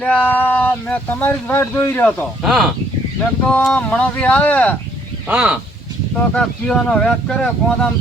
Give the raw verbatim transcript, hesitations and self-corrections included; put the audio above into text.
મેં તમારી જ વાટ જોઈ રહ્યો હતો. હા. મેં તો મણોથી આવે હા તો કાંઈક પીવાનો વેત કરે ગોદામ.